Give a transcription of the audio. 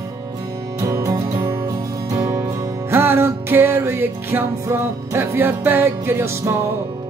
I don't care where you come from, if you're big or you're small.